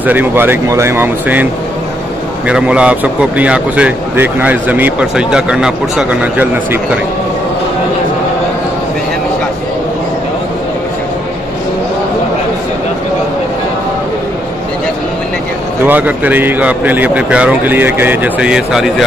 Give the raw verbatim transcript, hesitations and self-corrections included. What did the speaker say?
ज़री मुबारक मौला इमाम हुसैन। मेरा मौला आप सबको अपनी आंखों से देखना, इस ज़मीन पर सजदा करना, पुरसा करना जल्द नसीब करें। दुआ करते रहिएगा अपने लिए, अपने प्यारों के लिए कि जैसे ये सारी।